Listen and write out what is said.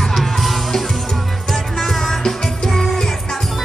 เกิดมาเป็นแค่